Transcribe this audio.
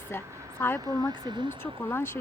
Sahip olmak istediğimiz çok olan şey.